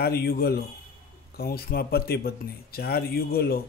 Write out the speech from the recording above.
યુગલો, કૌંસમાં પતિ પત્ની, ચાર યુગલો.